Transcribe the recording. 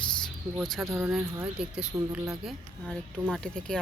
গোছা ধরনের হয়, দেখতে সুন্দর লাগে। আর একটু মাটি থেকে।